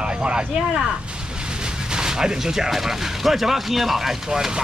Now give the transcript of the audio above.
来看来。食啦。来边小食来看来，看食肉羹的无？来，大200。